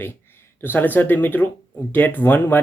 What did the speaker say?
તો સાથે સાથે મિત્રો, ટેટ 1.